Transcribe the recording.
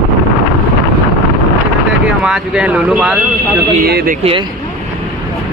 कि हम आ चुके हैं लुलु मॉल, जो कि ये देखिए।